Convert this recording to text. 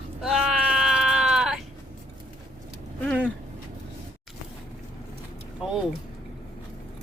อ้าย โอ้